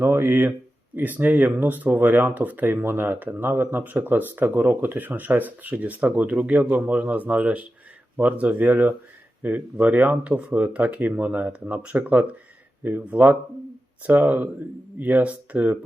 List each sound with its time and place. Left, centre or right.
0.0 s speech: right